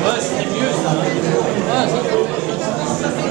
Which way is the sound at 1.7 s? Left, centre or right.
Centre.